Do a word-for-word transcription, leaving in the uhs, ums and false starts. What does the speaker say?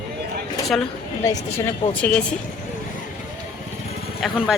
চলো, আমরা স্টেশনে পৌঁছে গেছি। এখন।